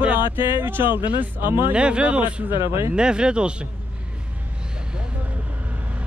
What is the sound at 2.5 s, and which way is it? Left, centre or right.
Speech, right.